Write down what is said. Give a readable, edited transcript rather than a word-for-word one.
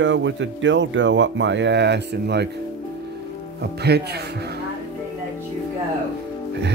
With a dildo up my ass and like a pitch. How did they let you go?